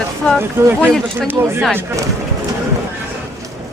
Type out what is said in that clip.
Флаг, поняли, что они не сами.